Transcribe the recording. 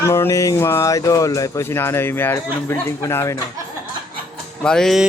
Morning mga idol. Ito po si nanay, may-ari po ng building po namin. Oh. Bali,